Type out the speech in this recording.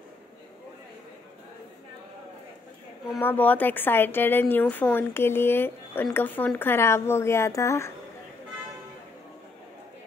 मम्मा बहुत एक्साइटेड है new phone के लिए, उनका फ़ोन ख़राब हो गया था।